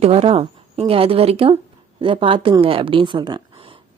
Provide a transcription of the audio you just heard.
வரோம், நீங்கள் அது வரைக்கும் இதை பார்த்துங்க அப்படின்னு சொல்கிறேன்.